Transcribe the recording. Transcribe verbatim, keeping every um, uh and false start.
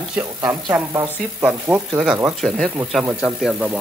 Triệu tám trăm bao ship toàn quốc cho tất cả các bác, chuyển hết một trăm phần trăm tiền vào bỏ.